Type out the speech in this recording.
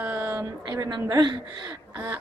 I remember.